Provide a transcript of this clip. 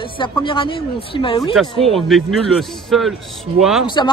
C'est la première année où on filme Halloween. Castro, on est venu le seul soir. Où ça.